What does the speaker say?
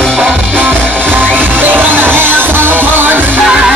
We're gonna have some fun tonight.